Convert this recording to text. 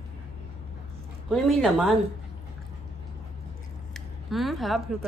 Kunin mo yung laman. Sarap. Super.